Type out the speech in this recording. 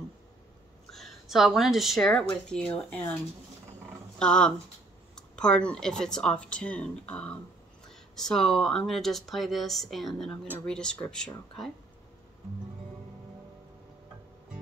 So I wanted to share it with you, and pardon if it's off tune. So I'm going to just play this, and then I'm going to read a scripture, okay?